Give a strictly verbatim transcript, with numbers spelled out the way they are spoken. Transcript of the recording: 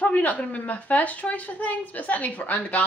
Probably not going to be my first choice for things, but certainly for undergarments.